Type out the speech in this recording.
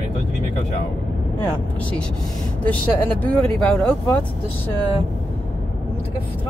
Dat je niet meer kan sjouwen. Ja, precies. Dus, en de buren die wouden ook wat. Dus moet ik even